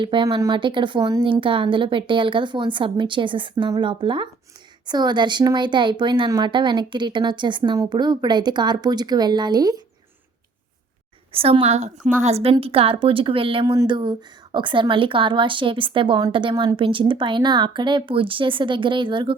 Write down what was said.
వెళ్ళిపోయామన్నమాట. ఇక్కడ ఫోన్ ఇంకా అందులో పెట్టేయాలి కదా, ఫోన్ సబ్మిట్ చేసేస్తున్నాము లోపల. సో దర్శనం అయితే అయిపోయిందనమాట. వెనక్కి రిటర్న్ వచ్చేస్తున్నాము ఇప్పుడు. ఇప్పుడైతే కార్ పూజకి వెళ్ళాలి. సో మా హస్బెండ్కి కార్ పూజకి వెళ్ళే ముందు ఒకసారి మళ్ళీ కార్ వాష్ చేపిస్తే బాగుంటుందేమో అనిపించింది. పైన అక్కడే పూజ చేసే దగ్గర ఇదివరకు.